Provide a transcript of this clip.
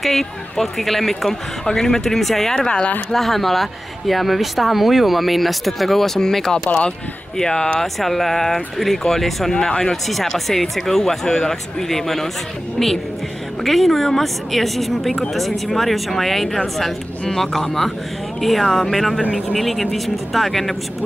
Okei, polnud kõige lemmikum, aga nüüd me tulime siia järvele lähemale ja me vist tahame ujuma minna, sest et nagu õues on megapalav ja seal ülikoolis on ainult sisebasseinid, seega õues ujuda oleks ülimõnus. Nii, ma käisin ujumas ja siis ma pikutasin siin varjus ja ma jäin reaalselt magama. Ja meil on veel mingi 45 minutit aega, enne kui see